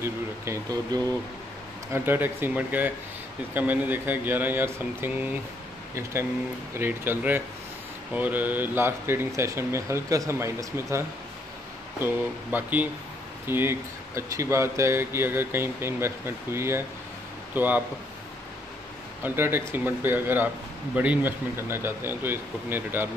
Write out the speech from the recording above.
ज़रूर रखें। तो जो अल्ट्राटेक सीमेंट का है, इसका मैंने देखा है 11,000 समथिंग इस टाइम रेट चल रहा है और last trading session में हल्का सा माइनस में था। तो बाकी ये एक अच्छी बात है कि अगर कहीं पे इन्वेस्टमेंट हुई है तो आप अल्ट्राटेक सीमेंट पे अगर आप बड़ी इन्वेस्टमेंट करना चाहते हैं तो इसको अपने रडार में।